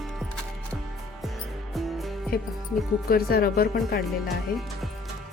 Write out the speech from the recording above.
हे पहा, मी कुकरचा रबर पण काढलेला आहे.